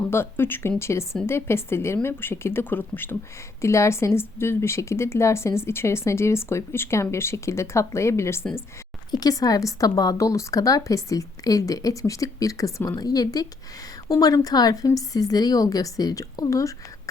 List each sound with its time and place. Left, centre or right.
0.1 s speech: left
0.8 s speech: left
3.6 s speech: left
9.1 s a woman's voice: left
13.0 s a woman's voice: left